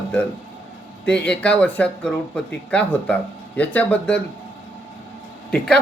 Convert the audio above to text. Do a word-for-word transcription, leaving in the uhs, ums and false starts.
बद्दल ते एका वर्षात करोडपती का होतात याच्याबद्दल टीका.